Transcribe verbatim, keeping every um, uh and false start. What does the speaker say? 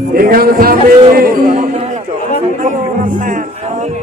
Ingkang sami.